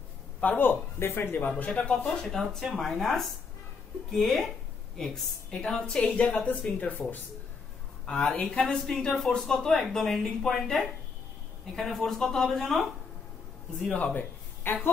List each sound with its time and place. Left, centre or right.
0.4 s a man's voice: left
1.6 s a woman's voice: left
2.0 s a woman's voice: centre; by 7.2 s left
8.1 s speech: centre
14.1 s a sound: left